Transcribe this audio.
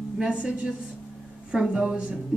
Messages from those.